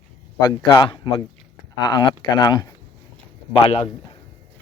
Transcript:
Pagka mag-aangat ka ng balag.